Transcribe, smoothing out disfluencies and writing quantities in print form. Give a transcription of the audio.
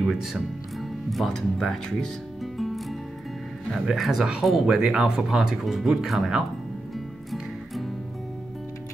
With some button batteries. It has a hole where the alpha particles would come out.